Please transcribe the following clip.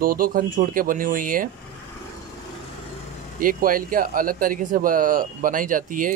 दो दो खन छोड़ के बनी हुई है। ये कॉइल क्या अलग तरीके से बनाई जाती है।